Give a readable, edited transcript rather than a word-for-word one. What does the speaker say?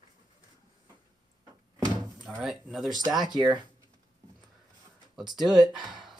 All right, another stack here. Let's do it.